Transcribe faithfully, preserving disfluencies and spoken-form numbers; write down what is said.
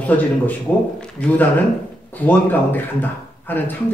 없어지는 것이고 유다는 구원 가운데 간다 하는 참된.